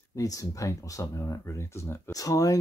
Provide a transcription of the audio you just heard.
Needs some paint or something on it, really, doesn't it? But tiny.